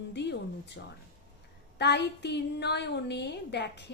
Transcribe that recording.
অনুচর। তাই ত্রিনয়নে দেখে।